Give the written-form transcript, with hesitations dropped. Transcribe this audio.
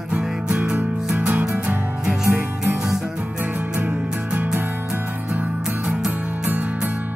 Sunday blues. Can't shake these Sunday blues.